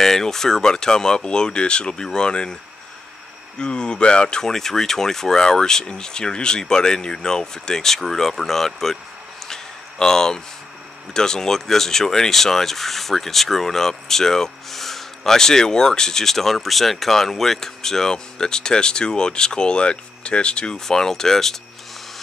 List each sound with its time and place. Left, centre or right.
0.0 s speech: centre
3.5 s speech: left
9.5 s a sound: centre
11.1 s speech: centre
20.8 s speech: centre